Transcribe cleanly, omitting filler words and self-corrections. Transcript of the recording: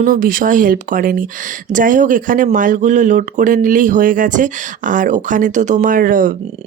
কোনো বিষয় হেল্প করেনি। যাই হোক, এখানে মালগুলো লোড করে নিলেই হয়ে গেছে। আর ওখানে তো তোমার।